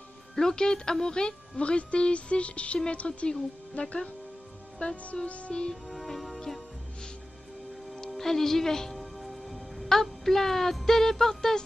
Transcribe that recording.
Loquette, Amoré, vous restez ici chez Maître Tigrou, d'accord? Pas de soucis, Manika. Allez, j'y vais. Hop là, téléportation.